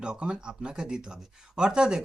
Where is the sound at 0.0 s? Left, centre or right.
Right.